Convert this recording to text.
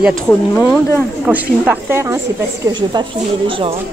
Il y a trop de monde. Quand je filme par terre, hein, c'est parce que je veux pas filmer les gens.